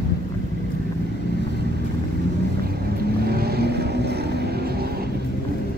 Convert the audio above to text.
(no speech)